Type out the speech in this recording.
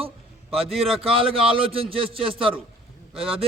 10 రకాలుగా ఆలోచన చేసి చేస్తారు. అదే.